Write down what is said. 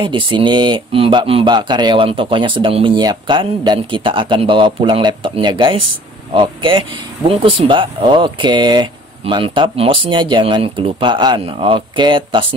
Di sini mbak-mbak karyawan tokonya sedang menyiapkan dan kita akan bawa pulang laptopnya guys. Oke, bungkus mbak. Oke, mantap, mouse-nya jangan kelupaan. Oke, tasnya.